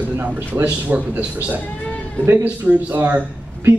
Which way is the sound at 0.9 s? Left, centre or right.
Right.